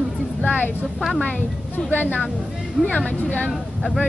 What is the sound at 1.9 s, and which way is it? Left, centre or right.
Speech, left.